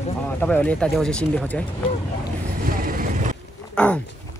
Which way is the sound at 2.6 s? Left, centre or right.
Right.